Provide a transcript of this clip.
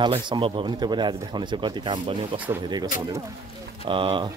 यहाँलाई सम्भव भयो भने त्यो पनि आज देखाउनेछु कति काम बन्यो, कस्तो भइरहेको छ भनेर।